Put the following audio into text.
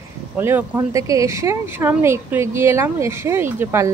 বলে ওখান থেকে এসে সামনে একটু এগিয়ে এলাম, এসে এই যে।